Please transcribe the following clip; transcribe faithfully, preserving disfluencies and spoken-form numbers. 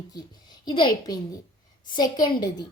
ఇది అయిపోయింది. సెకండ్ది.